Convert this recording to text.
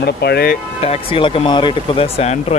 നമ്മുടെ പഴയ ടാക്സികളൊക്കെ മാറിയിട്ട് ഇപ്പോൾ സാൻട്രോ.